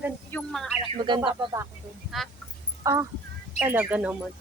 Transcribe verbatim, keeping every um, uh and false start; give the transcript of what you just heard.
Yung mga anak ko, Maganda. Bababa ko dun. Ha? Ah, talaga naman.